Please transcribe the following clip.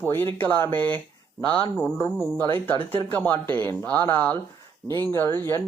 போயிருக்கலாமே. நான் ஒன்றும் உங்களை தடுத்திருக்க மாட்டேன். ஆனால் நீங்கள் என்